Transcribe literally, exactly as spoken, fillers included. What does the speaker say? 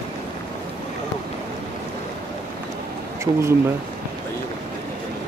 Çok uzun be.